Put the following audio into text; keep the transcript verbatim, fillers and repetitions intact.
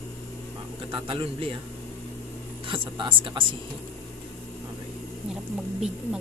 Ah, huwag ka tatalon, Bli, ah. Sa taas ka kasi. Okay. Hirap mag, mag.